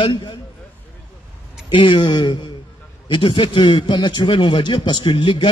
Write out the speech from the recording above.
Et de fait pas naturel, on va dire, parce que légal.